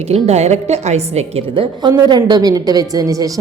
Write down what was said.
ഒരിക്കലും direct ice വെക്കരുത്. 1-2 minute വെച്ചതിന് ശേഷം.